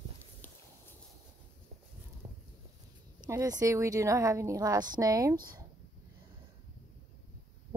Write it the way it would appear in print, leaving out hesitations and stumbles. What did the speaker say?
As you see, we do not have any last names.